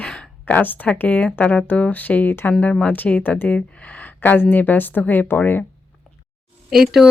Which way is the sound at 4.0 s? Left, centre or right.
Left.